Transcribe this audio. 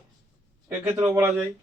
এক্ষেত্রেও বলা যায়।